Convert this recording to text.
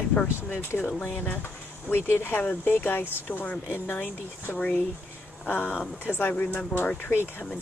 I first moved to Atlanta, we did have a big ice storm in '93 because I remember our tree coming